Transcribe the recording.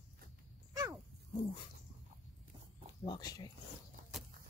Ow. Move. Walk straight.